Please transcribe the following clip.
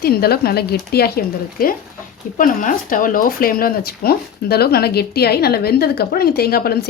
இந்தளவுக்கு நல்லா கெட்டியாகி வந்திருக்கு. இப்போ நம்ம ஸ்டவ் லோ ஃப்ளேமில் வந்து வச்சுப்போம். இந்தளவுக்கு நல்லா கெட்டியாகி நல்லா வெந்ததுக்கப்புறம் நீங்கள் தேங்காய் பால் வந்து.